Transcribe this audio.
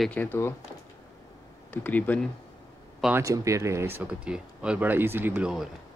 देखें तो तकरीबन 5 एम्पेयर ले रहा है इस वक्त ये, और बड़ा इजीली ग्लो हो रहा है।